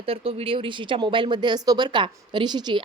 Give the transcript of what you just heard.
तर तो व्हिडिओ ऋषीच्या मोबाईलमध्ये असतो बरं का. ऋषीची.